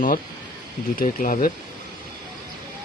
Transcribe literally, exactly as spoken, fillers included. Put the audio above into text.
নর, দুটোই ক্লাবের।